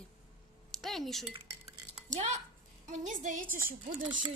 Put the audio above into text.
Перемішуй. Мені здається, що буде щось.